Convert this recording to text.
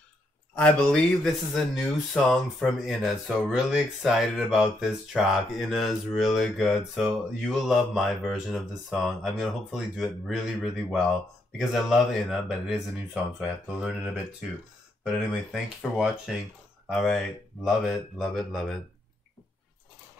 I believe this is a new song from Inna, so really excited about this track. Inna is really good, so you will love my version of the song. I'm going to hopefully do it really, really well because I love Inna, but it is a new song, so I have to learn it a bit too. But anyway, thank you for watching. All right, love it, love it, love it.